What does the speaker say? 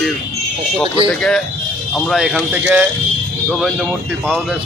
পক্ষ থেকে আমরা এখান থেকে রবীন্দ্রমূর্তি পাদদেশ।